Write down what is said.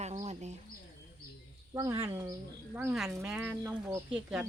งวดนี้ ว่างหันแม่น้องโบพี่เกือบ